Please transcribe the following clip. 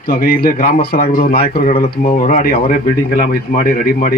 ಇಲ್ಲಿ ಗ್ರಾಮಸ್ಥರಾಗಿರೋ ನಾಯಕರುಗಳೆಲ್ಲ ತುಂಬ ಓಡಾಡಿ ಅವರೇ ಬಿಲ್ಡಿಂಗ್ ಎಲ್ಲ ಇದು ಮಾಡಿ ರೆಡಿ ಮಾಡಿ.